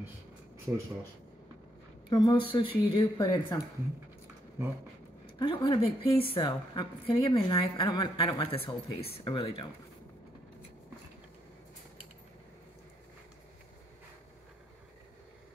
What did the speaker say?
Soy sauce. For most sushi, you do put in some. No. I don't want a big piece though. Can you give me a knife? I don't want this whole piece. I really don't.